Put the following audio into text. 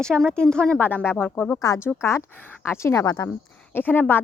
এসে আমরা তিন ধরনের বাদাম ব্যবহার করব, কাজু, কাঠ আর চীনা বাদাম। এখানে।